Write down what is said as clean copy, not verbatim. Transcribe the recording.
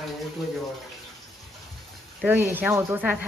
多椒。德宇嫌我做菜太。